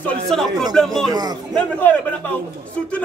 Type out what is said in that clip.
Solution na problème oyo, même oyo bana surtout.